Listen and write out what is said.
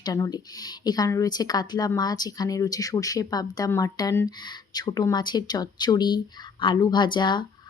হলে। এখানে রয়েছে কাতলা মাছ, এখানে রয়েছে সর্ষে পাবদা, মাটন, ছোটো মাছের চচ্চড়ি, আলু ভাজা।